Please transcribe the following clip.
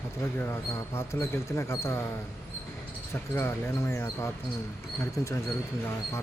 ఆ పాత్రలోకి వెళ్తేనే కథ చక్కగా లీనమై ఆ పాత్రను నడిపించడం జరుగుతుంది. ఆ.